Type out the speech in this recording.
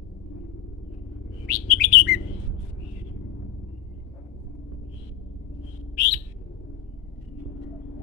(no speech)